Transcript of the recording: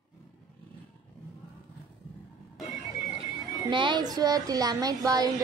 मैं इस वक्त अल्लामा इकबाल।